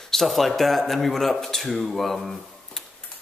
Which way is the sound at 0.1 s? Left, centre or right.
Centre.